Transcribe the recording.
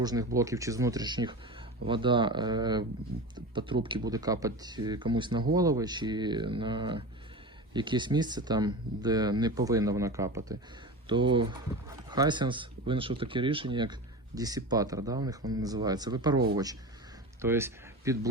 Наружних блоків чи з внутрішніх вода по трубці буде капати комусь на голову чи на якесь місце там, де не повинна вона капати, то Hisense винайшов таке рішення, як дисипатор, да, у них воно називається, випаровувач. Тобто під